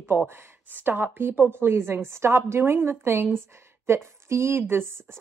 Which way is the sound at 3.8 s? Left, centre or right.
Right.